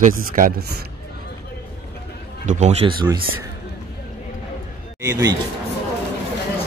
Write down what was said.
Das escadas do Bom Jesus. Ei, Luiz.